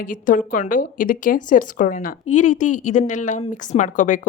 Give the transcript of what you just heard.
ತೊಳ್ಕೊಂಡು ಇದಕ್ಕೆ ಸೇರಿಸ್ಕೊಳ್ಳೋಣ. ಈ ರೀತಿ ಇದನ್ನೆಲ್ಲ ಮಿಕ್ಸ್ ಮಾಡ್ಕೋಬೇಕು.